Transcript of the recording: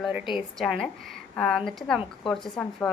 ഒരു ടേസ്റ്റാണ്. എന്നിട്ട് നമുക്ക് കുറച്ച് സൺഫ്ലവർ.